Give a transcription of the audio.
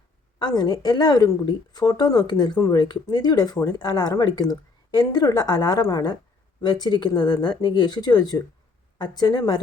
അങ്ങനെ എല്ലാവരും കൂടി ഫോട്ടോ നോക്കി നിൽക്കുമ്പോഴേക്കും നിധിയുടെ ഫോണിൽ അലാറം അടിക്കുന്നു. എന്തിനുള്ള അലാറമാണ് വെച്ചിരിക്കുന്നതെന്ന് നികേഷ് ചോദിച്ചു. അച്ഛന് മരുന്ന്.